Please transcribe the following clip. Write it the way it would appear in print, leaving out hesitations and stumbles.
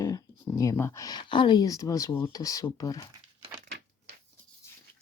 Nie ma, ale jest 2 złote, super.